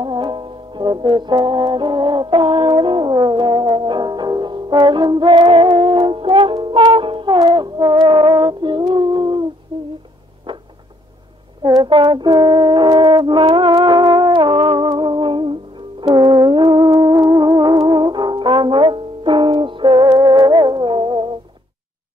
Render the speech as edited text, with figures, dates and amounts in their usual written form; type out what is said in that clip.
Would be sad if our love was in vain. So I hope you see. If I give my all to you, I must be sure.